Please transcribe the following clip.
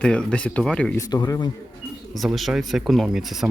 10 товарів і 100 гривень залишається економії. Це саме.